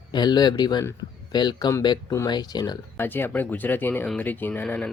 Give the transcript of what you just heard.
Hello everyone, welcome back to my channel. આજે આપણે ગુજરાતી અને અંગ્રેજી નાના નાના.